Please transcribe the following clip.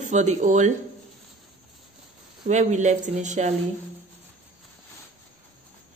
For the hole where we left initially.